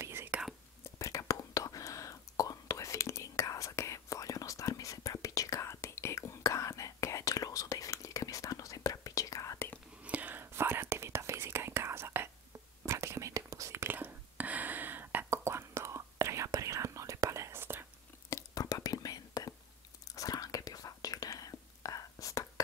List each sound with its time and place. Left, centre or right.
0.0 s whispering: right
0.8 s whispering: left
10.0 s whispering: centre; by 13.9 s right
13.9 s whispering: right
15.2 s whispering: right
18.3 s whispering: left